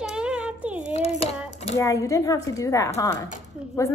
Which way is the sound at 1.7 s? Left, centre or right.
Centre.